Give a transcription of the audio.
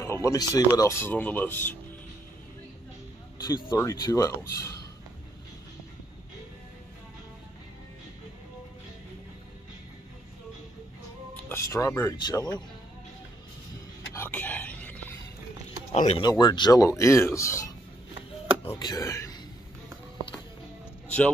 Let me see what else is on the list. 232 ounce. A strawberry Jell-O? Okay. I don't even know where Jell-O is. Okay. Jell-O.